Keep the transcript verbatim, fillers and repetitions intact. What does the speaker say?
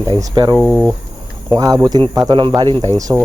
Valentine's. Pero kung aabutin pa to ng Valentine's, so.